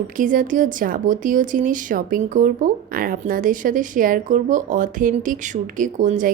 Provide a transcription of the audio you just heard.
শুটকি জাতীয় যাবতীয় জিনিস শপিং করব আর আপনাদের সাথে শেয়ার করব অথেন্টিক শুটকি কোন জায়গায়।